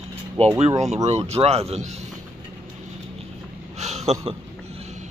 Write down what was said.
While we were on the road driving,